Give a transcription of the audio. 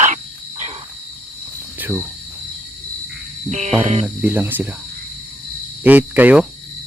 Two. Parang nagbilang sila. 8 kayo?